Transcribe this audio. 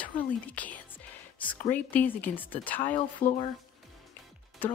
Literally, the kids scrape these against the tile floor, throw.